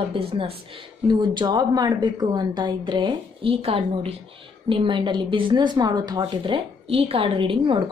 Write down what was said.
Business. ನೀವು job ಮಾಡಬೇಕು ಅಂತ ಇದ್ದರೆ ಈ ಕಾರ್ಡ್ ನೋಡಿ. ನಿಮ್ಮ ಮೈಂಡಲ್ಲಿ ಬಿಸ್ನೆಸ್ ಮಾಡೋ ಥಾಟ್ ಇದ್ದರೆ ಈ ಕಾರ್ಡ್ ರೀಡಿಂಗ್ ನೋಡ್ಕೊಳ್ಳಿ.